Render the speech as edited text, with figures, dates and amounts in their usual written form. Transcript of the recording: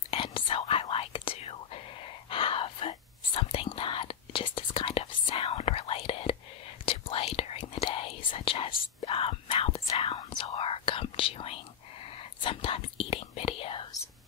And so I like to have something that just is kind of sound related to play during the day, such as mouth sounds or gum chewing, sometimes eating videos.